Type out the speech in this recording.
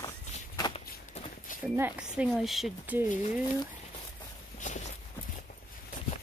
The next thing I should do.